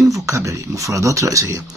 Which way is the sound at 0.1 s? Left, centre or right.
Right.